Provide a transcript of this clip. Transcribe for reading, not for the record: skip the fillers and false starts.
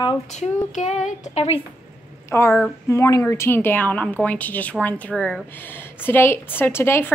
How to get our morning routine down, I'm going to just run through. Today for